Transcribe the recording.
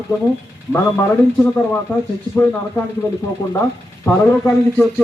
మనం మరణించిన తర్వాత చచ్చిపోయి నరకానికి వెళ్ళిపోకుండా పరలోకానికి చేర్చే.